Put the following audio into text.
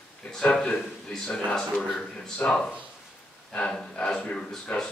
Accepted the sannyas order himself. And as we were discussing